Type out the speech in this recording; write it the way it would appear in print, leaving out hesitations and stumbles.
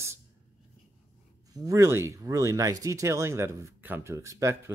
Really, really nice detailing that we've come to expect.